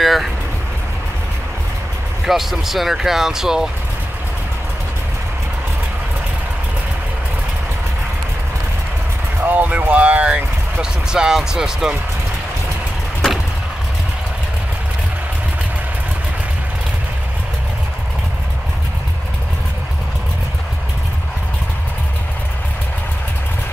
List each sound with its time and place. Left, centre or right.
0.0 s vehicle: centre
2.2 s speech: centre
9.4 s speech: right
10.8 s speech: centre